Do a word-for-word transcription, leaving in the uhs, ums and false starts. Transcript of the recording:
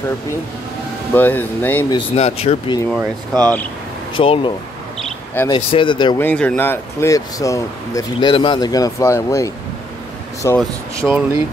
Chirpy, but his name is not Chirpy anymore. It's called Cholo. And they said that their wings are not clipped, so if you let them out, they're gonna fly away. So it's Choli.